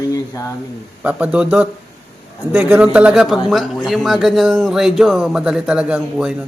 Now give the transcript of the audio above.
Yun sa amin eh. Papa Dodot. Hindi, ganun talaga pag yung mga ganyang radio, madali talaga ang buhay nun.